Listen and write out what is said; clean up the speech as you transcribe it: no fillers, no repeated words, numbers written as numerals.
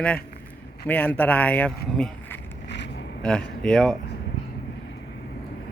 นะ ไม่อันตรายครับมี อ่ะเดี๋ยว